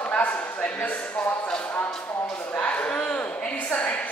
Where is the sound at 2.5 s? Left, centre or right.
Left.